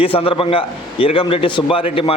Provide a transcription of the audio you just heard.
ఈ సందర్భంగా ఇరగంరెడ్డి సుబ్బారెడ్డి.